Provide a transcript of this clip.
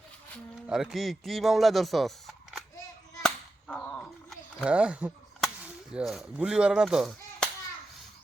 আরে কি কি মামলা ধরছস? হ্যাঁ, গুলি মারে না তো?